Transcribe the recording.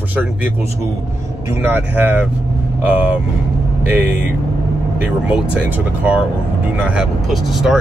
For certain vehicles who do not have a remote to enter the car, or who do not have a push to start.